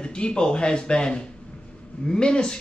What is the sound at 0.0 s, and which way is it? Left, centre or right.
A man's voice, left.